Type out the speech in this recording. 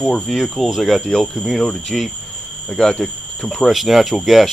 Four vehicles. I got the El Camino, the Jeep. I got the compressed natural gas.